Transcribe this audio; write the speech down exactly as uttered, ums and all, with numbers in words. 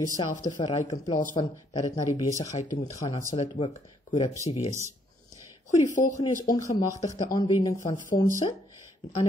Jouself te verryk in plaas van dat dit na die besigheid toe moet gaan, dan sal dit ook korrupsie wees. Goed, die volgende is ongemagtigde aanwending van fondse. Met ander